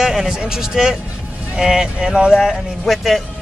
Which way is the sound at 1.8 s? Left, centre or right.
Centre.